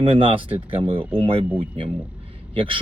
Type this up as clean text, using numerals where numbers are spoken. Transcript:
Наслідками у майбутньому. Якщо